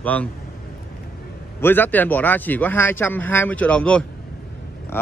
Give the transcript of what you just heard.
Vâng. Với giá tiền bỏ ra chỉ có 220 triệu đồng thôi.